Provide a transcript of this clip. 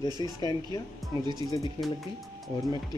जैसे ही स्कैन किया मुझे चीज़ें दिखने लग गई और मैं।